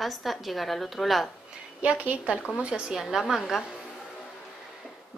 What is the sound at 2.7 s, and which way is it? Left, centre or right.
Speech, centre.